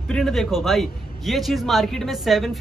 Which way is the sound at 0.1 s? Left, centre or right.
Centre.